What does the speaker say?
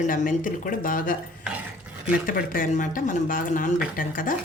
ఆ మెంతులు కూడా బాగా మెత్తబడిపోయాయి అన్నమాట. మనం బాగా నానబెట్టాం కదా.